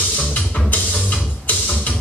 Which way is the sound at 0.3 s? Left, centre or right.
Left.